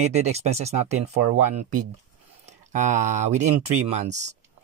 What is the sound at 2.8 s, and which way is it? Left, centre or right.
Speech, centre.